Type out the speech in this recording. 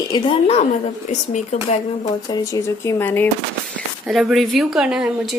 इधर ना मतलब इस मेकअप बैग में बहुत सारी चीज़ों की मैंने मतलब रिव्यू करना है मुझे।